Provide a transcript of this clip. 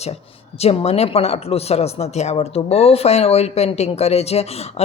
છે, જે મને પણ આટલું સરસ નથી આવડતું. બહુ fine oil painting કરે છે.